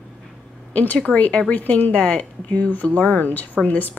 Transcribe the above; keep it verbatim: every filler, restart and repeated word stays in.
Integrate everything that you've learned from this